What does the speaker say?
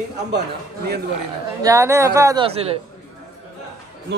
അമ്പാന, നീ എന്ത് പറയുന്നു? ഞാന് ഫഹദ് ഫാസിൽ.